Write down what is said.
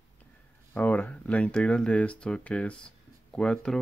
Ahora, la integral de esto, que es 4.